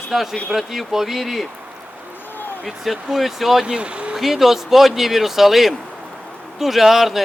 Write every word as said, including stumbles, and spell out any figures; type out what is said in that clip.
Наших братів по вірі відсвяткують сьогодні вхід Господній в Єрусалим. Дуже гарно.